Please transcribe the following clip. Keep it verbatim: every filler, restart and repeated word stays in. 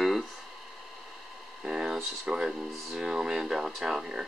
And let's just go ahead and zoom in downtown here.